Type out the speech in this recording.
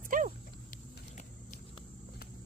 Let's go.